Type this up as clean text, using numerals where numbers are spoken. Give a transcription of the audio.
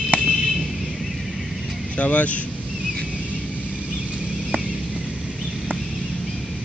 शाबाश।